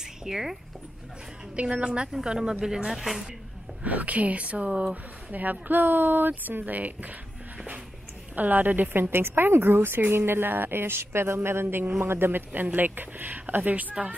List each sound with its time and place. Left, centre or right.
0.2 s speech: centre
1.7 s a woman's voice: centre
3.8 s a woman's voice: right
4.6 s speech: centre
5.3 s speech: right
8.4 s speech: right